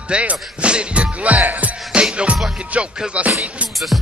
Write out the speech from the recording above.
Damn, the city of glass. Ain't no fucking joke, 'cause I see through the